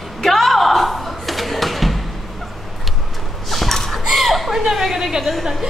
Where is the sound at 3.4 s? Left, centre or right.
Centre.